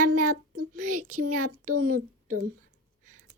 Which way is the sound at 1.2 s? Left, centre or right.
Right.